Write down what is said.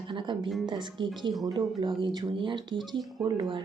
বিন্দাস কী কী হলো ব্লগে, জুনিয়র কী কী করলো আর।